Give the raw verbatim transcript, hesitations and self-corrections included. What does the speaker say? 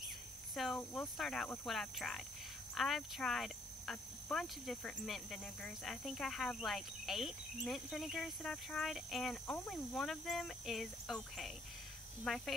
So we'll start out with what I've tried. I've tried a bunch of different mint vinegars. I think I have like eight mint vinegars that I've tried, and only one of them is okay. My favorite